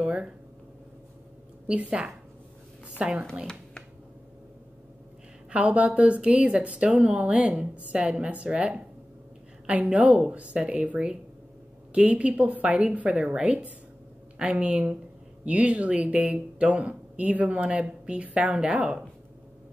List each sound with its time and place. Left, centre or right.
0.0 s a sound: centre
1.7 s speech: centre
5.5 s speech: centre